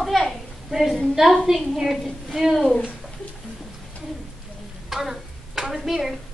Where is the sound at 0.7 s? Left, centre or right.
Centre.